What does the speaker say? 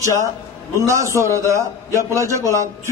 Bundan sonra da yapılacak olan